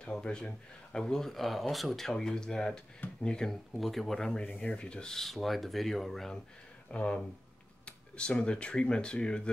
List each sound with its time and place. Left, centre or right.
0.0 s speech: centre
3.7 s speech: centre
4.6 s rub: left
5.1 s speech: centre
6.9 s speech: left